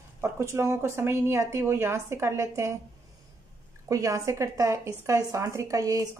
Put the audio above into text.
और कुछ लोगों को समझ नहीं आती, वो यहाँ से कर लेते हैं, कोई यहाँ से करता है। इसका आसान तरीका ये, इसको।